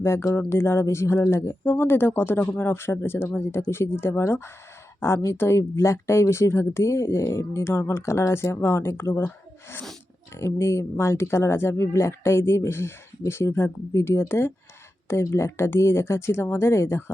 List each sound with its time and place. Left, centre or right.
0.0 s speech: left